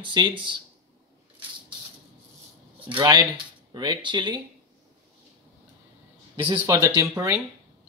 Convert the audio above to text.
Seeds, dried red chili. This is for the tempering.